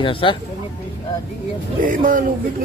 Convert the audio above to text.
Ha? Di malubig.